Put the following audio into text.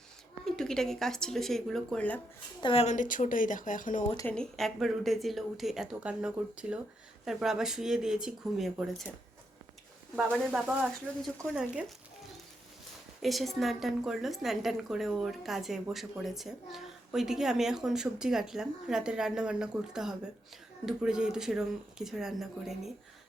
এই টুকিটাকি কাজ ছিল সেইগুলো করলাম। তবে আমাদের ছোটোই দেখো এখনও ওঠেনি, একবার উঠেছিল, উঠে এত কান্না করছিল, তারপর আবার শুয়ে দিয়েছি, ঘুমিয়ে পড়েছে। বাবানের বাবাও আসলো কিছুক্ষণ আগে, এসে স্নান টান করলো, স্নান টান করে ওর কাজে বসে পড়েছে। ওইদিকে আমি এখন সবজি কাটলাম, রাতের রান্না বান্না করতে হবে, দুপুরে যেহেতু সেরকম কিছু রান্না করে নি।